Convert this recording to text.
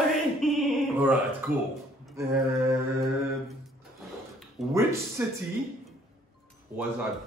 Alright, cool. Which city was I